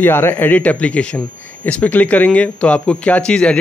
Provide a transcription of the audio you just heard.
ये आ रहा है एडिट एप्लीकेशन, इस पर क्लिक करेंगे तो आपको क्या चीज़ एडिट।